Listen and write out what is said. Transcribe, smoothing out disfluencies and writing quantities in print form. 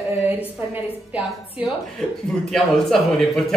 Risparmiare spazio. Buttiamo il sapone e portiamo.